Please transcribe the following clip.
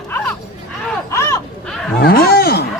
ఆ!